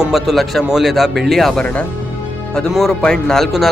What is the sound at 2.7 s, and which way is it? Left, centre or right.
Speech, centre.